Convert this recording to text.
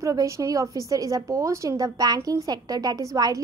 Probationary Officer is a post in the banking sector that is widely